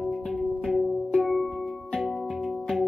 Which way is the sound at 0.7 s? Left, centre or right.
Centre.